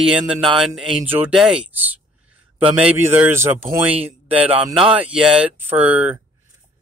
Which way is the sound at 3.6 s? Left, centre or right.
Right.